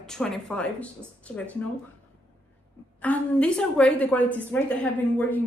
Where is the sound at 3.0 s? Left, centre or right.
Centre.